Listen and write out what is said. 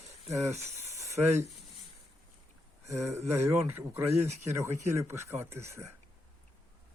Цей легіон український не хотіли пускати це.